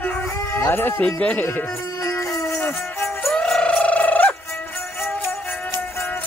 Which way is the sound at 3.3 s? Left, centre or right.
Centre.